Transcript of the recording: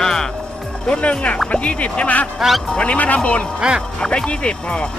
ชุดหนึ่งอ่ะมัน20ใช่ไหม ครับ วันนี้มาทำบุญเอาแค่20พอ